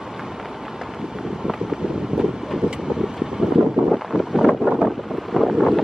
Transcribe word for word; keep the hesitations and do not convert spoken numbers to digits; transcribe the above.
(no speech)